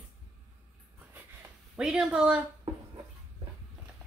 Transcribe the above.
What are you doing, Polo?